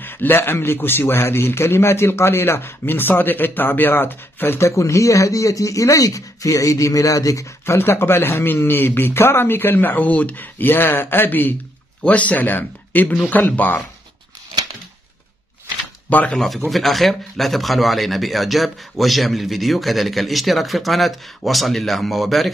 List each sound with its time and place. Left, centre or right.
0.0 s a man's voice: left
4.6 s a man's voice: left
12.0 s speech: left
16.3 s speech: centre